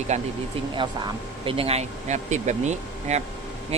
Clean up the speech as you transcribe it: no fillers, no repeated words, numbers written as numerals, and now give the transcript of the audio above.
การติด heatsink L3 เป็นยังไงนะครับ ติดแบบนี้นะครับ